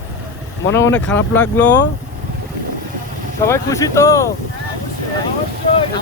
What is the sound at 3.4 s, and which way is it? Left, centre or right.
Speech, centre.